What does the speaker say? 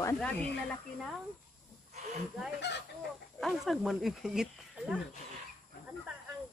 Grabe yung lalaki ng. Ayan guys, ito. Ang sagman igit. Anta ang.